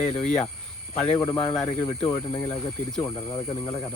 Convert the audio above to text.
ലുയ്യ. പഴയ കുടുംബാംഗങ്ങൾ ആരെങ്കിലും വിട്ടുപോയിട്ടുണ്ടെങ്കിൽ അതൊക്കെ തിരിച്ചു കൊണ്ടുവരണം. അതൊക്കെ നിങ്ങളുടെ കടമ.